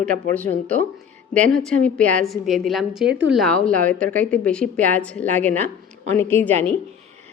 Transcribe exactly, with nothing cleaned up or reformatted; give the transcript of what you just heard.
ওটা পর্যন্ত। দেন হচ্ছে আমি পেঁয়াজ দিয়ে দিলাম। যেহেতু লাউ, লাউয়ের তরকারিতে বেশি পেঁয়াজ লাগে না, অনেকেই জানি।